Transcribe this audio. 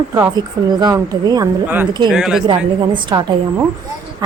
Traffic ఫుల్గా ఉంటుంది. అందుకే ఇంటి దగ్గర అర్లీగానే స్టార్ట్ అయ్యాము.